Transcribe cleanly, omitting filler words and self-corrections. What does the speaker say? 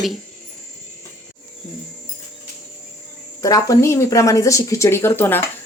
तर आपण नेहमीप्रमाणे जशी खिचडी करतो ना.